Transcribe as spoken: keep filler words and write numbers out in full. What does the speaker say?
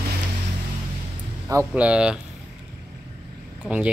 Ốc là còn.